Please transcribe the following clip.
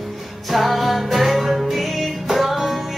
ถ้าในวันนี้เรา